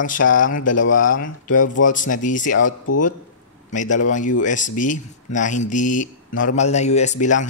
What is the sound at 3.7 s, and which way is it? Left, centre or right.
Speech, left.